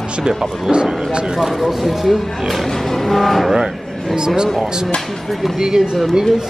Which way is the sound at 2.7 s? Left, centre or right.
Centre.